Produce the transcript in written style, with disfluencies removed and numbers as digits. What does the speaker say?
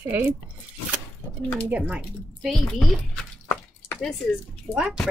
Okay, I'm gonna get my baby. This is blackberry.